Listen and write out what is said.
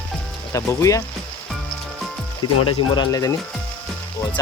आता बघूया किती मोठा चिंबोरा आणलाय त्यांनी. हो.